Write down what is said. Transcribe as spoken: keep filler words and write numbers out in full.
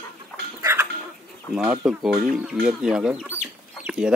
நாட்டுக்கோழி இயற்கையாக. எதை.